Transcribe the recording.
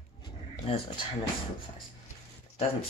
There's a ton of fruit flies. Doesn't.